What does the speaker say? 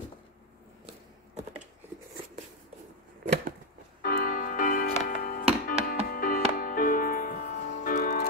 (no speech)